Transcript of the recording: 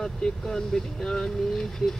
Chicken biryani.